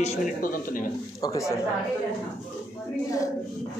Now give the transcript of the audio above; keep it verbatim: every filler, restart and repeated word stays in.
বিশ মিনিট পর্যন্ত নেবেন। Okay sir.